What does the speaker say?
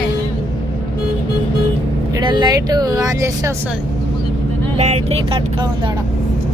ఇక్కడ light on చేస్తే వస్తుంది. బ్యాటరీ కట్కా ఉంది ఆడ.